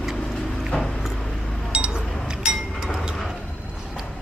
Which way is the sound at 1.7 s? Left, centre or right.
Right.